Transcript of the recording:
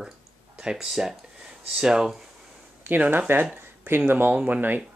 type set. So, you know, not bad. Painting them all in one night.